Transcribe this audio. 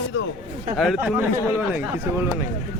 আর তুমি কিছু বলবে নাকি? কিছু বলবে নাকি?